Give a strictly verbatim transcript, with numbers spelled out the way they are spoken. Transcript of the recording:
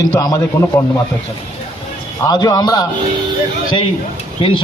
কিন্তু আমাদের কোনো কর্ণপাত হচ্ছে না। আজও আমরা সেই পেনশন।